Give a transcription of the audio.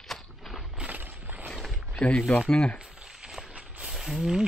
เพียอีกดอกนึงอ่ะ โอ้ย